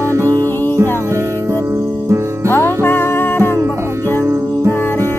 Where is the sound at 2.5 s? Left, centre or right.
Left.